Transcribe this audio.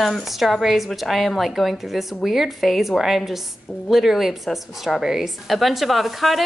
Some strawberries, which I am like going through this weird phase where I am just literally obsessed with strawberries. A bunch of avocado.